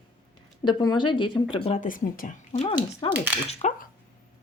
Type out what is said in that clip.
Допоможи дітям прибрати сміття. Вона у нас на липучках.